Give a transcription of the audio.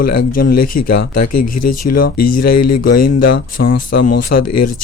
একজন লেখিকা, তাকে ঘিরেছিল ইসরায়েলি গোয়েন্দা সংস্থা মোসাদ এর।